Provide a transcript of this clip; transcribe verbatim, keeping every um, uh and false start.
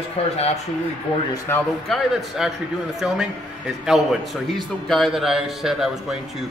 This car is absolutely gorgeous. Now, the guy that's actually doing the filming is Elwood. So he's the guy that I said I was going to.